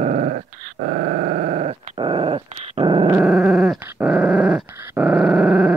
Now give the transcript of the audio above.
(no speech)